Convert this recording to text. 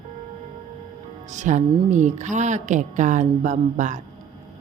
ฉันมีค่าแก่การบำบัด